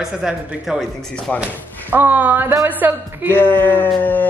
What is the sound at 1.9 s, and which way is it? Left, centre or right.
Speech, right.